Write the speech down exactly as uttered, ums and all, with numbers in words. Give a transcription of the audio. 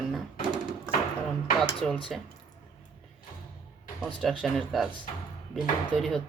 না, কারণ কাজ চলছে, কনস্ট্রাকশনের কাজ, বিল্ডিং তৈরি হচ্ছে।